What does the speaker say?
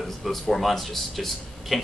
Those 4 months just came.